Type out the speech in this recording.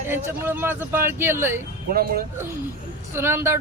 यांच्यामुळे माझं बाळ गेलंय. कुणामुळे? सुनंदा.